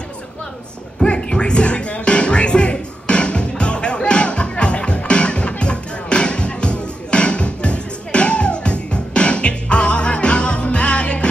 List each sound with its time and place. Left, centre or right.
0.9 s music: left